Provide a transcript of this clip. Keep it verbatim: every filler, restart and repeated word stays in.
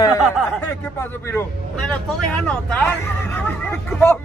¿Qué pasó, Piro? Me lo estoy dejando notar. ¿Cómo?